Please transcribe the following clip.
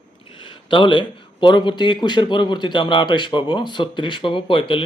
তাহলে পরবর্তী 21-এর পরবর্তীতে আমরা 28 পাবো, 36 পাবো, 45।